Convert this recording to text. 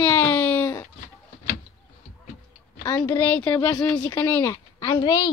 Andrei trebuia să nu zică nenea. Andrei!